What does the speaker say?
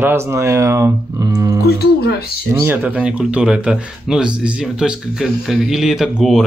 Разная Культура все. Нет, это не культура, это, ну, то есть, или это горы.